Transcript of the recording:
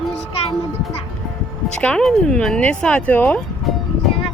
Çıkarmadım da. Çıkarmadın mı? Ne saati o?